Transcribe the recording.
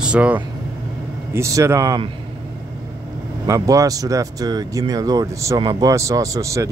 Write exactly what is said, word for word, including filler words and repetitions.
So he said um my boss would have to give me a load. So my boss also said